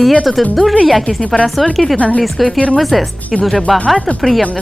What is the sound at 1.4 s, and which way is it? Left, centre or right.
Speech, left.